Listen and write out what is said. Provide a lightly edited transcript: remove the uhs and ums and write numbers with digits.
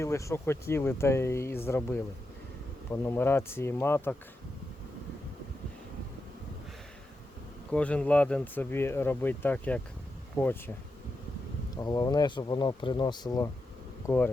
Що хотіли, те і зробили. По нумерації маток. Кожен ладен собі робить так, як хоче. Головне, щоб воно приносило користь.